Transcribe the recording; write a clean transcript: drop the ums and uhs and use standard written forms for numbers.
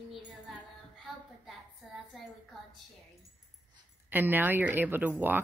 Needed a lot of help with that, so that's why we called Sherry. And now you're able to walk.